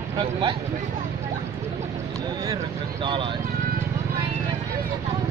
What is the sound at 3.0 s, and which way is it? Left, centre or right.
Speech, right.